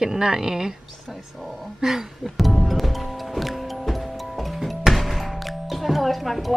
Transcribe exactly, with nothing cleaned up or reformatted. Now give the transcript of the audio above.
Aren't you? So sore. Say hello to my vlog.